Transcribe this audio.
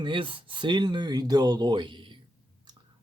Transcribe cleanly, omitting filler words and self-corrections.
Із сильною ідеологією.